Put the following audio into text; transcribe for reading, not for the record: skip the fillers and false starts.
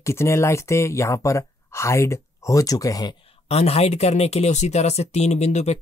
कितने लाइक थे यहाँ पर हाइड हो चुके हैं। अनहाइड करने के लिए उसी तरह से 3 बिंदु पे